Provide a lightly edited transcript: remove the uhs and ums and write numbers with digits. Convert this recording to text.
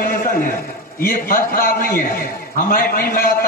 है, ये फर्स्ट बार नहीं है। हमारी टीम लगातार।